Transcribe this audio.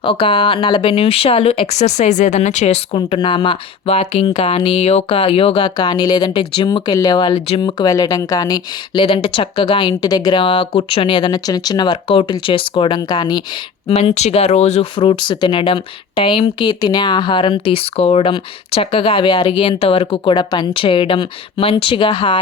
ఒక 40 నిమిషాలు ఎక్సర్సైజ్ ఏదన్నా చేసుకుంటున్నామా, వాకింగ్ కానీ యోగా కానీ, లేదంటే జిమ్కి వెళ్ళే వాళ్ళు జిమ్కి వెళ్ళడం కానీ, లేదంటే చక్కగా ఇంటి దగ్గర కూర్చొని ఏదైనా చిన్న చిన్న వర్కౌట్లు చేసుకోవడం కానీ, మంచిగా రోజు ఫ్రూట్స్ తినడం, టైంకి తినే ఆహారం తీసుకోవడం, చక్కగా అవి అరిగేంత వరకు కూడా పనిచేయడం, మంచిగా.